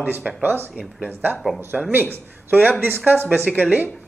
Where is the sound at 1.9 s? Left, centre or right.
Right.